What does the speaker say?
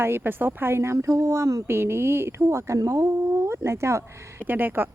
ประสบภัยน้ำท่วมปี๋นี้ทั่วกั๋นหมดนะเจ้า จะใดก็